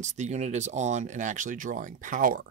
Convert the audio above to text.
The unit is on and actually drawing power.